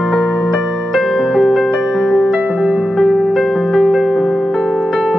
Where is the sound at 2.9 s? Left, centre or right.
Centre.